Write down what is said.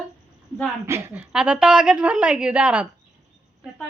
जाणत्याचं. आता तवागच भरलाय की दारात. त्या.